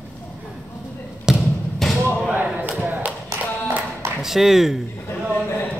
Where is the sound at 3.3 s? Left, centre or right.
Right.